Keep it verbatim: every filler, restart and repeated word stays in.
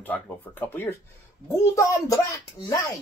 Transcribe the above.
Talked about for a couple years. Gulden Draak nine.